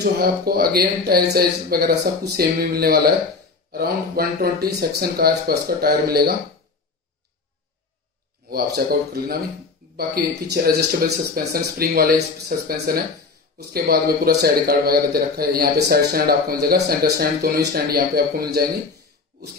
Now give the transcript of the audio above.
जो है आपको again tyre size वगैरह सब कुछ सेम ही मिलने वाला है। अराउंड 120 सेक्शन का आसपास का टायर मिलेगा, वो आप चेकआउट कर लेना भी। बाकी पीछे adjustable suspension, spring वाले सस्पेंशन है। उसके बाद में पूरा साइड गार्ड वगैरह दे रखा है। यहाँ पे साइड स्टैंड आपको मिल जाएगा, सेंटर स्टैंड, दोनों ही स्टैंड यहाँ पे आपको मिल जाएंगे। उसके।